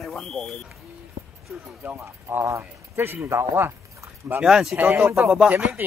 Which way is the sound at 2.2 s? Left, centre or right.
Right.